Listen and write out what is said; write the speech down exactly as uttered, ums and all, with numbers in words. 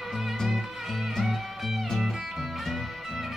(no speech)